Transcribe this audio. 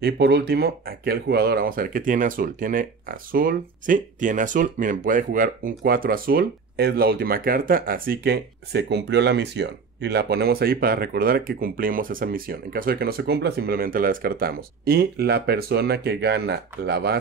Y por último, aquel jugador, vamos a ver qué tiene azul. Tiene azul, sí, tiene azul. Miren, puede jugar un 4 azul. Es la última carta, así que se cumplió la misión. Y la ponemos ahí para recordar que cumplimos esa misión. En caso de que no se cumpla, simplemente la descartamos. Y la persona que gana la base